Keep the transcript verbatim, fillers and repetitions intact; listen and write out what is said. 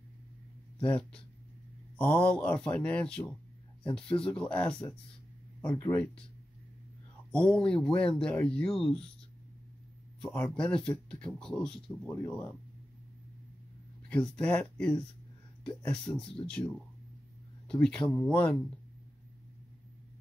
That all our financial and physical assets are great only when they are used for our benefit to come closer to Borei Olam. Because that is the essence of the Jew, to become one.